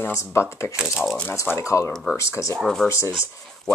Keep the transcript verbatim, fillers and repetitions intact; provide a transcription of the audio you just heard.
Else but the picture is hollow, and that's why they call it reverse, because it reverses what.